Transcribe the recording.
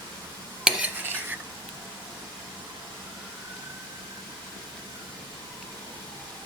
(no speech)